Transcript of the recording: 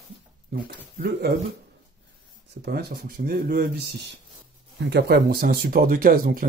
Donc le hub, ça permet de faire fonctionner le hub ici. Donc après, bon, c'est un support de case, donc.